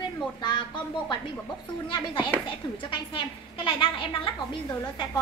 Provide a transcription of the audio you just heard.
Nguyên một combo quạt pin của Boxun nha. Bây giờ em sẽ thử cho các anh xem. Cái này em đang lắp vào pin rồi, nó sẽ có.